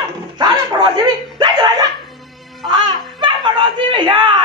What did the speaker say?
सारे पड़ोसी भी नहीं चला जा। हाँ, मैं पड़ोसी भी यहाँ।